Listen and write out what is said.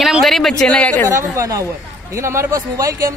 हम गरीब बच्चे ना, क्या कर बराबर बना हुआ है, लेकिन हमारे पास मोबाइल कैमरा।